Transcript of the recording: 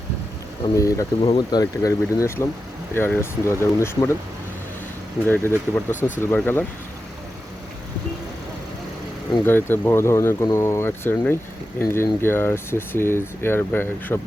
আমি রাকিব মোহাম্মদ, তার একটা গাড়ি ভিডিও নিয়ে আসলাম, ARS 2019 model. গাড়িটি দেখতে পারতেছেন সিলভার কালার। গাড়িতে বড় ধরনের কোনো অ্যাক্সিডেন্ট নেই। Engine, gear, chassis, air bag সব।